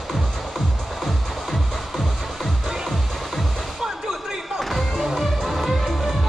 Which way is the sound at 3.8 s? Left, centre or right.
Centre.